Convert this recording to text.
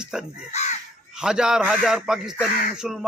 পাকিস্তানিদের হাজার হাজার পাকিস্তানি মুসলমান।